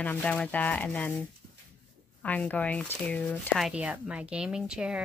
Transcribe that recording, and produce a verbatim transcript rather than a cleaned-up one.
And I'm done with that, and then I'm going to tidy up my gaming chair.